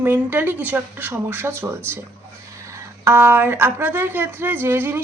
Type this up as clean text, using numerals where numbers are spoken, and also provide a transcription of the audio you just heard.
Mentally কিছু একটা সমস্যা চলছে। আর আপনাদের ক্ষেত্রে যে জিনিস।